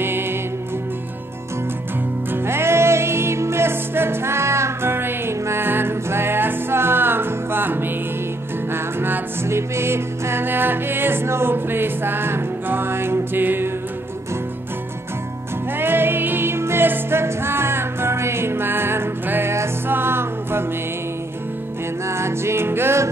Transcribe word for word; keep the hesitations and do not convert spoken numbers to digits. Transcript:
Hey, Mister Tambourine Man, play a song for me. I'm not sleepy and there is no place I'm going to. Hey, Mister Tambourine Man, play a song for me. In the jingle.